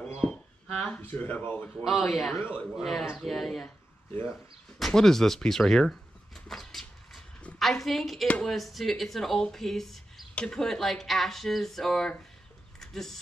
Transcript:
Huh? You still have all the coins? Oh, yeah. Really? Wow. Yeah, cool. Yeah. Yeah. What is this piece right here? I think it was it's an old piece to put like ashes or the